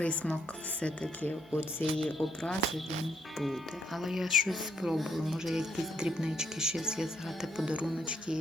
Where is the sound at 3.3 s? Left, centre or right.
Centre.